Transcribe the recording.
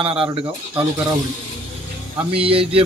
राहणार आरडगाव, तालुका राहुरी. आम्ही HDF.